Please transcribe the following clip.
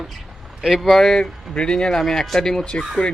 এবারের ব্রিডিংয়ের আমি একটা ডিমও চেক করি।